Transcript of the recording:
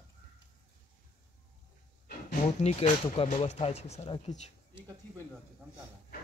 बहुत नीक एतुका व्यवस्था छै सारा किछु। ई कथी बनि रहल छै धर्मशाला?